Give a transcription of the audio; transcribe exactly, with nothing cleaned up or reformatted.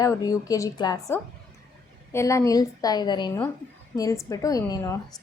ಅವರು U K G class ಎಲ್ಲ ನಿಲ್ಲಿಸ್ತಾ ಇದ್ದಾರೆ. ಇನ್ನು ನಿಲ್ಲಿಸ್ಬಿಟ್ಟು ಇನ್ನೇನು.